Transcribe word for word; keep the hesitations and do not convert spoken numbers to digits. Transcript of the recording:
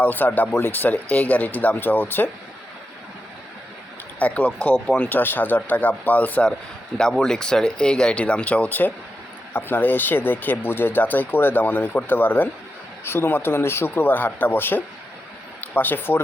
Pulsar double এক্সের এই গাড়িটি দাম চাওয়া হচ্ছে এক লক্ষ পঞ্চাশ হাজার টাকা। পালসার ডাবল এক্সের এই গাড়িটি দাম চাওয়া হচ্ছে। আপনারা এসে দেখে বুঝে যাচাই করে দামাদামি করতে পারবেন। শুধুমাত্র কিন্তু শুক্রবার হাটটা বসে। পাশে ফোর।